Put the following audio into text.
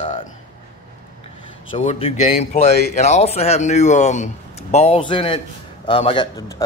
So we'll do gameplay, and I also have new balls in it. I got the